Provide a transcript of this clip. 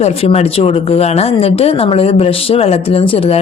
Perfume അടിച്ചു കൊടുക്കുകയാണ്. എന്നിട്ട് നമ്മളൊരു ബ്രഷ് വെള്ളത്തിലൊന്ന് ചെറുതായിട്ട്